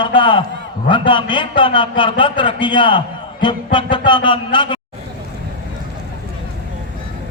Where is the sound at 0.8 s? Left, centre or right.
Left.